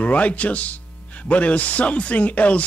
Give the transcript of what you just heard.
Righteous, but there is something else.